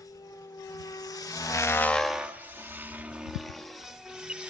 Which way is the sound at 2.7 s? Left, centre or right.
Right.